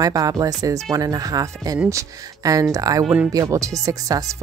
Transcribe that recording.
My Babyliss is 1.5 inch, and I wouldn't be able to successfully